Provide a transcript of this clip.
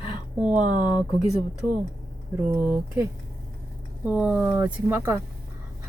우와, 거기서부터 이렇게. 와, 지금 아까.